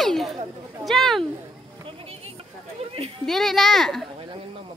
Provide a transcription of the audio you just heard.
Jump! Dili na.